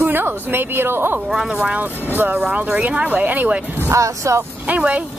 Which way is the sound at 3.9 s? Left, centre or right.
Right.